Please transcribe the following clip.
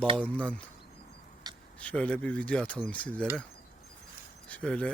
Bağından şöyle bir video atalım sizlere. Şöyle.